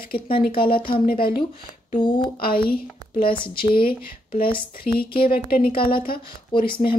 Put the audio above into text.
कितना निकाला था हमने value, 2i plus j plus 3k vector निकाला था, और इसमें।